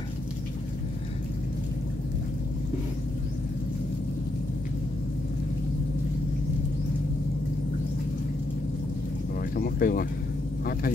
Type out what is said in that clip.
Rồi xong mất tiêu rồi. Hết.